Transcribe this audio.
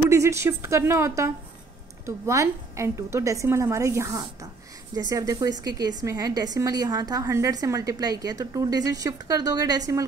Digit shift करना होता तो 1 एंड 2, तो डेसिमल हमारा यहाँ आता। जैसे अब देखो इसके केस में है, डेसिमल यहाँ था, 100 से मल्टीप्लाई किया तो 2 डिजिट शिफ्ट कर दोगे डेसिमल।